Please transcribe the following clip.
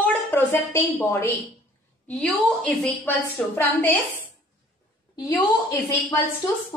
Projecting body. U is equals to, from this, U is equals to